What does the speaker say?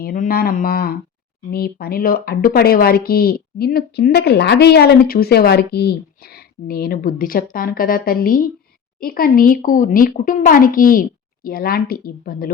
నేనున్నానమ్మా. నీ పనిలో అడ్డుపడేవారికి, నిన్ను కిందకి లాగేయాలని చూసేవారికి నేను బుద్ధి చెప్తాను కదా తల్లి. ఇక నీకు నీ కుటుంబానికి ఎలాంటి ఇబ్బందులు.